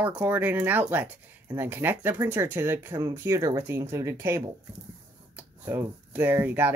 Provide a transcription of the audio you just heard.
Cord in an outlet, and then connect the printer to the computer with the included cable. So there you got.